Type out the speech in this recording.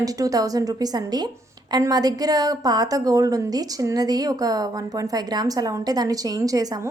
22,000 rupees అండి. And మా దగ్గర పాత గోల్డ్ ఉంది, చిన్నది ఒక 1.5 గ్రామ్స్ అలా ఉంటే దాన్ని చేంజ్ చేసాము.